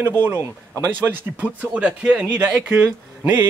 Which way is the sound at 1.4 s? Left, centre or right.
Centre.